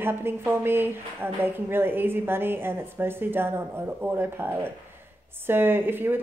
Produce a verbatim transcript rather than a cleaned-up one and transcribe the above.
Happening for me. I'm making really easy money and it's mostly done on autopilot. So if you would